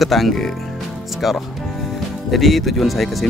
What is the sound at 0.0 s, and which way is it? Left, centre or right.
Speech, centre.